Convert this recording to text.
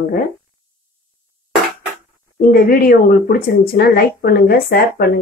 இந்த வீடியோ உங்களுக்கு பிடிச்சிருந்துச்சுன்னா லைக் பண்ணுங்கள், ஷேர் பண்ணுங்கள்.